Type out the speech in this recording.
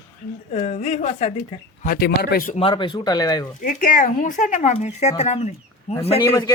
20 ઓછા દીધા. હા, તે મારા પાસે છૂટા લેવા આવ્યો. એ કે હું છે ને મામી શેતરામની હું. મને એમ જ.